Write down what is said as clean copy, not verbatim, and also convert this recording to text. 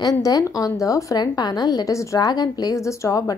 And then on the front panel, let us drag and place the stop button.